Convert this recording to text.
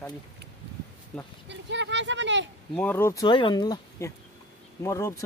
खालि। ल। म रोप्छु है भन्नु ल, यहाँ म रोप्छु।